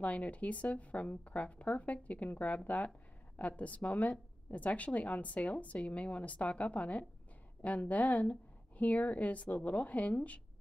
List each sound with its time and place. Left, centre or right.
0.0 s a woman's voice: left